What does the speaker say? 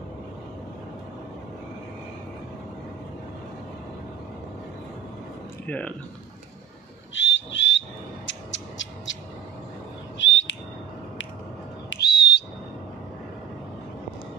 Yan.